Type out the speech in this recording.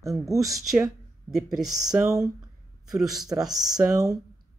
Angústia, depressão, frustração.